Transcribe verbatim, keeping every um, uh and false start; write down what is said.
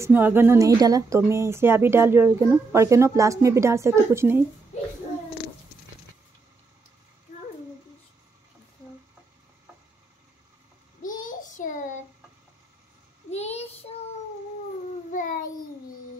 इसमें ऑर्गेनो नहीं डाला तो मैं इसे अभी डाल रही हूँ। Oregano oregano आप लास्ट में भी डाल सकते, कुछ नहीं।